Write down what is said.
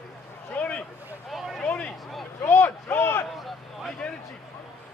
Johnny! Johnny! John! John! Big energy.